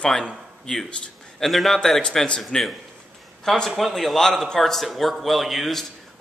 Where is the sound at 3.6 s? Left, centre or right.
Centre.